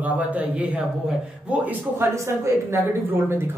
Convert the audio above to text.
बगावत है, ये है, वो है, वो इसको खालिस्तान को एक नेगेटिव रोल में दिखा।